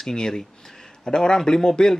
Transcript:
Ngiri. Ada orang beli mobil.